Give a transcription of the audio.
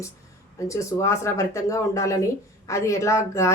మంచిగా సువాసన భరితంగా ఉండాలని అది ఎలా.